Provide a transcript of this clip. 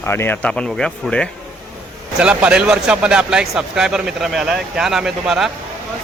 आणि आता आपण बघूया पुढे. चला, परेल वर्कशॉपमध्ये आपला एक सबस्क्रायबर मित्र मिळाला आहे. क्या नाम है तुम्हारा?